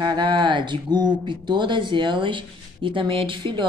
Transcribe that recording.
Cará, de guppy, todas elas. E também é de filhote.